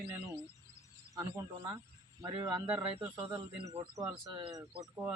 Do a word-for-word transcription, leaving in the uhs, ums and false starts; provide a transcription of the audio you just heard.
నేను అనుకుంటున్నా. మరియు అందరు రైతు సోదరులు దీన్ని కొట్టుకోవాల్సి కొట్టుకోవాలి.